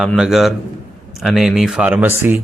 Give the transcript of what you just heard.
જામનગર અને એની ફાર્મસી.